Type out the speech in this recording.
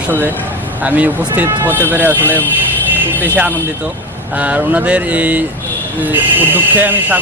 উৎসবে আমি উপস্থিত হতে পেরে আসলে খুব বেশি আনন্দিত। আর ওনাদের এই উদ্যোগকে আমি।